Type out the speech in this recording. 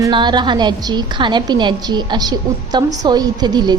राहण्याची, खाण्यापिण्याची अशी उत्तम सोय इथे दिली.